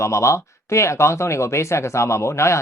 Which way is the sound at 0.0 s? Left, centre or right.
Left.